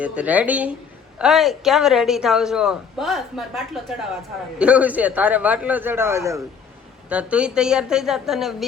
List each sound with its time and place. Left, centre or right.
0.0 s a man's voice: centre